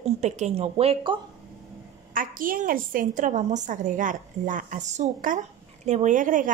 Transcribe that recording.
Un pequeño hueco. Aquí en el centro vamos a agregar la azúcar. Le voy a agregar.